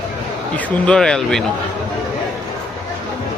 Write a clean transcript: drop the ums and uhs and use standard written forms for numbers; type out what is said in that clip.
কি সুন্দর অ্যালবিনো।